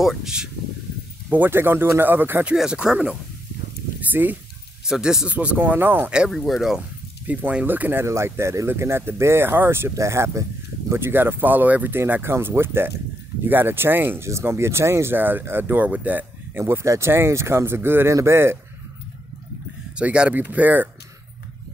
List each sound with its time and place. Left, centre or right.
0.0 s speech: centre
1.3 s speech: right
2.5 s speech: centre
4.1 s speech: right
4.8 s speech: centre; by 6.1 s right
6.3 s speech: centre
7.2 s speech: right
8.0 s speech: right
16.6 s speech: right
20.0 s speech: centre